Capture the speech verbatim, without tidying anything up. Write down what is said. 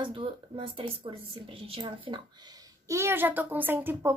Umas duas, umas três cores assim pra gente chegar no final. E eu já tô com cento e pouco.